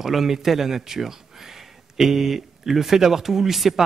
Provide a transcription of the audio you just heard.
L'homme était la nature. Et le fait d'avoir tout voulu séparer,